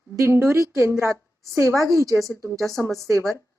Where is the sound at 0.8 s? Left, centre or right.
Right.